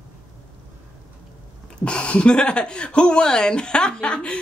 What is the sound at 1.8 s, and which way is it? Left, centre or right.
Speech, centre.